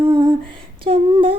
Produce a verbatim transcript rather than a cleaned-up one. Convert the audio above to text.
చంద.